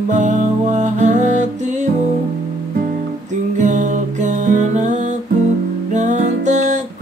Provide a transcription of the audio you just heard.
Bawa hatimu, tinggalkan aku dan tak.